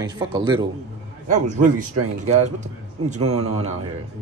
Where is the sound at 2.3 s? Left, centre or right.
Right.